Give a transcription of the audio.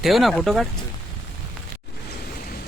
ठेव ना, फोटो काढ.